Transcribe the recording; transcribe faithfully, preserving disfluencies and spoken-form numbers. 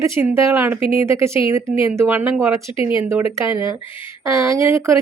ചിന്തകളാണ്. പിന്നെ ഇതൊക്കെ ചെയ്തിട്ട് ഇനി എന്ത് വണ്ണം കുറച്ചിട്ട് ഇനി എന്ത് കൊടുക്കാനാണ്, അങ്ങനെ കുറേ.